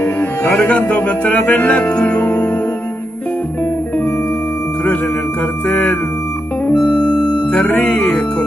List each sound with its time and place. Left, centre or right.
0.2 s music: left
5.7 s music: left
6.7 s music: centre